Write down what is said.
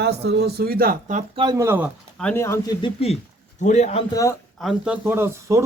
सर्व सुविधा तात्काळ मिळावा आणि आमची डीपी थोडे अंतर अंतर थोडं सोडून.